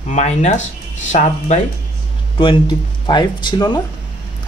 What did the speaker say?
-7/25 ছিল না?